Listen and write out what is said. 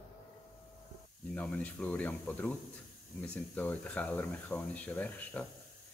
Mein Name ist Florian Padrutt und wir sind hier in der Kellermechanischen Werkstatt.